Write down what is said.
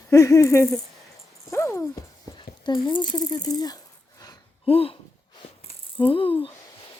딸랑이 소리가 들려. 오, 오.